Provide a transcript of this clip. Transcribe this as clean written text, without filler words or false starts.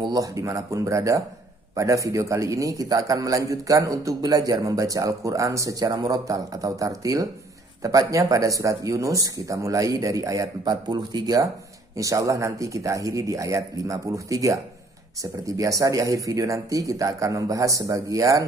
Allah dimanapun berada. Pada video kali ini kita akan melanjutkan untuk belajar membaca Al-Quran secara murattal atau tartil. Tepatnya pada surat Yunus, kita mulai dari ayat 43. Insya Allah nanti kita akhiri di ayat 53. Seperti biasa di akhir video nanti kita akan membahas sebagian